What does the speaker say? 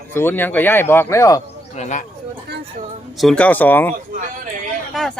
ศูนย์หยังก็ย้ายบอกแล้วนั่นละ 092 9